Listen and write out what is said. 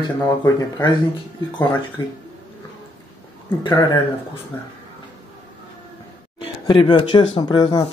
Эти новогодние праздники и корочкой. Икра реально вкусная. Ребят, честно признаться,